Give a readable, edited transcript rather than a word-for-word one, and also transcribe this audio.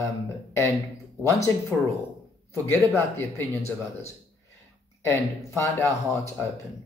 And once and for all, forget about the opinions of others and find our hearts open.